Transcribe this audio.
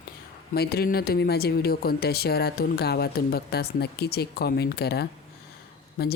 मैत्रिणींनो, तुम्ही माझे व्हिडिओ कोणत्या शहरातून, गावातून बघतास नक्कीच एक कॉमेंट करा. म्हणजे.